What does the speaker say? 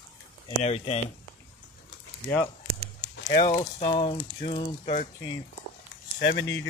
And everything. Yep. Hailstone, June 13th, 70.